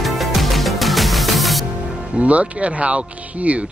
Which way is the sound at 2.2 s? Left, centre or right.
Right.